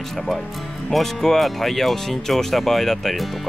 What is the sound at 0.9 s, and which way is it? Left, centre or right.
Speech, centre.